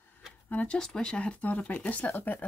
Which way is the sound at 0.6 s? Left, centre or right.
Centre.